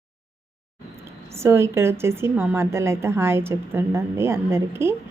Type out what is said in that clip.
So ఇక్కడ వచ్చేసి మా మరదలు అయితే హాయ్ చెప్తుండండి అందరికీ.